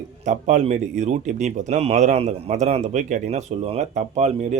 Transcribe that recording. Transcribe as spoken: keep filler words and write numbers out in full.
தப்பால் மேடு. இது ரூட் எப்படின்னு பார்த்தோன்னா மதுராந்தகம். மதுராந்தகம் போய் கேட்டிங்கன்னா சொல்லுவாங்க தப்பால் மேடு.